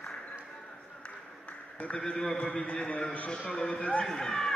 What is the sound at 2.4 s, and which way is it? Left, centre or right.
Speech, left.